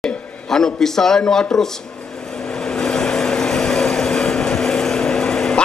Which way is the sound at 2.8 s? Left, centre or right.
Centre.